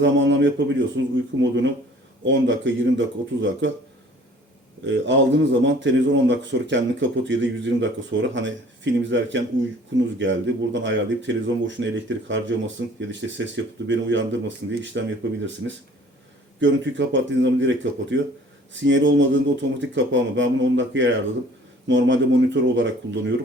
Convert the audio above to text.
Zamanlama yapabiliyorsunuz. Uyku modunu 10 dakika, 20 dakika, 30 dakika aldığınız zaman televizyon 10 dakika sonra kendini kapatıyor ya da 120 dakika sonra hani film izlerken uykunuz geldi. Buradan ayarlayıp televizyon boşuna elektrik harcamasın ya da işte ses yapıp beni uyandırmasın diye işlem yapabilirsiniz. Görüntüyü kapattığınız zaman direkt kapatıyor. Sinyal olmadığında otomatik kapanma. Ben bunu 10 dakikaya ayarladım. Normalde monitör olarak kullanıyorum.